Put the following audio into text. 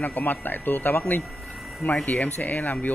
Đang có mặt tại Toyota Bắc Ninh. Hôm nay thì em sẽ làm video.